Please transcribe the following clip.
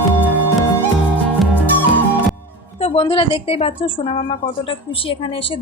তো বন্ধুরা দেখতেই পাচ্ছ সোনা মামা কতটা খুশি এখানে এসে।